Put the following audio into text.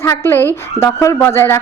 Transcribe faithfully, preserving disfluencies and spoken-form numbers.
থাকলেই দখল বজায় রাখা।